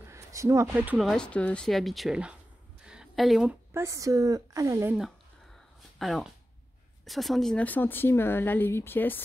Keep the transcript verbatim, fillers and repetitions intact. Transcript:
Sinon, après, tout le reste, c'est habituel. Allez, on passe à la laine. Alors, soixante-dix-neuf centimes, là, les huit pièces.